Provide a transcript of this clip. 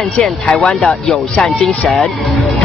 现台湾的友善精神。